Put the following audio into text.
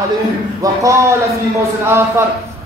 عليهم. وقال في موضع آخر.